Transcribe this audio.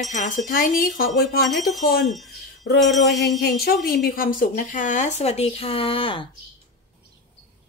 นะคะสุดท้ายนี้ขออวยพรให้ทุกคนรวยๆเฮงๆโชคดีมีความสุขนะคะสวัสดีค่ะ